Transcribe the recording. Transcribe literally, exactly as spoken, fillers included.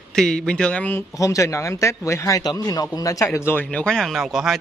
Thì bình thường em hôm trời nắng em test với hai tấm thì nó cũng đã chạy được rồi. Nếu khách hàng nào có hai.